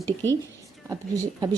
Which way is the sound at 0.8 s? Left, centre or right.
Centre.